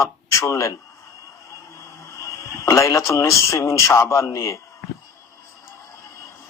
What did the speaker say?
শুনলেন লাইলাতুন নিসফি মিন শাবান নিয়ে।